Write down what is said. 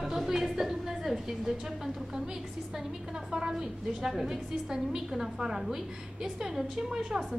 Totul este Dumnezeu, știți de ce? Pentru că nu există nimic în afara lui. Deci dacă nu există nimic în afara lui, este o energie mai joasă.